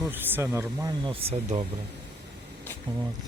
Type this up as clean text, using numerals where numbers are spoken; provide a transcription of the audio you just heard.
Все нормально, все добре. От.